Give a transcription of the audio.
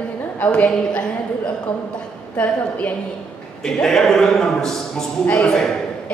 هنا، أو يعني بيبقى هنا دول الأرقام تحت ثلاثة يعني. ال diagonal numbers، مظبوط، أنا فاهم.